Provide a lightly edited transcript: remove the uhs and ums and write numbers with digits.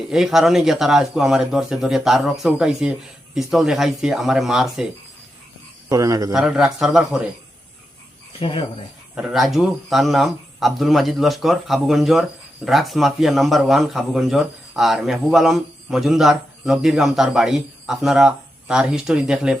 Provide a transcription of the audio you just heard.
এই কারণে গিয়া তারা আজকে আমারে ধরছে, ধরিয়া তার রক্স উঠাইছে, পিস্তল দেখাইছে, আমারে মারছে। করে না? তারা ড্রাগস কারবার করে। রাজু তার নাম, আব্দুল মাজিদ লস্কর, খাবুগঞ্জর drugs mafia number 1 খাবুগঞ্জর। আর মেহবুব আলম মজুমদার, নগদিরগ্রাম তার বাড়ি। আপনারা তার হিস্টোরি দেখলে।